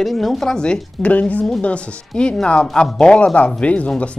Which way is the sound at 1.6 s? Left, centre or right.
Left.